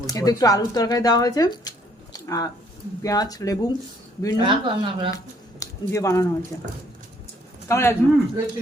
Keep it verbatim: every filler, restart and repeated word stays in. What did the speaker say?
এতে একটু আলুর তরকারি দেওয়া হয়েছে, আর পেঁয়াজ, লেবু, বিট দিয়ে বানানো হয়েছে। কেমন লাগছে?